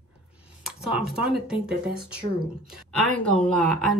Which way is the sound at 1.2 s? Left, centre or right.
Centre.